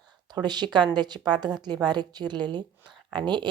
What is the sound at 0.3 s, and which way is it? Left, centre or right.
A woman's voice, right.